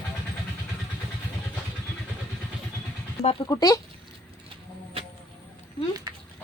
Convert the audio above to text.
പാപ്പിക്കുട്ടി.